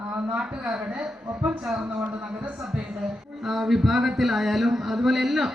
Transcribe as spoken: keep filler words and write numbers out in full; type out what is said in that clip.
നാട്ടുകാരുടെ ഒപ്പം ചേർന്നുകൊണ്ട് നഗരസഭയുടെ വിഭാഗത്തിലായാലും അതുപോലെ എല്ലാം.